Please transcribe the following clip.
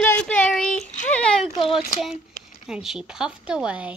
Hello, Berry. Hello, Gorton. And she puffed away.